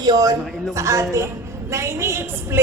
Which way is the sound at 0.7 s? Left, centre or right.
Right.